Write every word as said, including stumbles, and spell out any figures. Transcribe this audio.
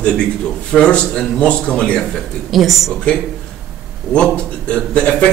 The big toe, first and most commonly affected. Yes. Okay. What uh, the effect?